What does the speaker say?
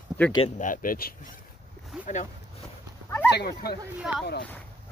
You're getting that, bitch. I know. Take my hold on.